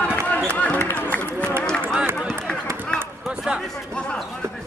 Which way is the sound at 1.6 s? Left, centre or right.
Centre.